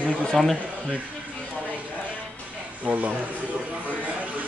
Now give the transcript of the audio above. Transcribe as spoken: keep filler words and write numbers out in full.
Look, it's on there. Like, Hold on.